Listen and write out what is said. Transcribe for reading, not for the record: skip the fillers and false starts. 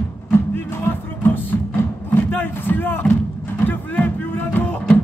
Είναι ο άνθρωπος που κοιτάει ψηλά και βλέπει ουρανό.